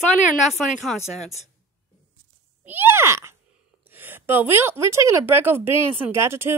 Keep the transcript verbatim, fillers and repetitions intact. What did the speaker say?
Funny or not funny content. Yeah! But we'll, we're taking a break of being some GachaTube.